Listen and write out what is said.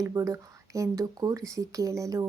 ಹೇಳ್ಬಿಡು ಎಂದು ಕೂರಿಸಿ ಕೇಳಲು.